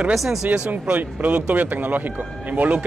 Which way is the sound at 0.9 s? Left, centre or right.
Right.